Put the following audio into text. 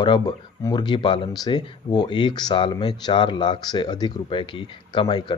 और अब मुर्गी पालन से वो एक साल में 4 लाख से अधिक रुपए की कमाई कर।